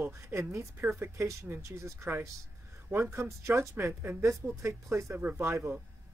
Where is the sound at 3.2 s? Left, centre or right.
Right.